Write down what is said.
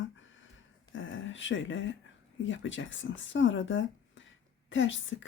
Şöyle yapacaksınız. Sonra da ters sık.